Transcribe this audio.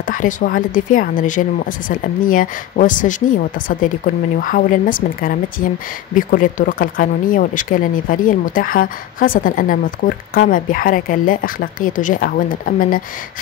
تحرص على الدفاع عن رجال المؤسسة الأمنية والسجنية والتصدي لكل من يحاول المس من كرامتهم بكل الطرق القانونية والإشكال النضالية المتاحة، خاصة أن المذكور قام بحركة لا أخلاقية تجاه أعوان الأمن.